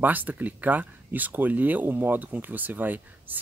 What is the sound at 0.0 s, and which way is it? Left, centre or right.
Speech, right.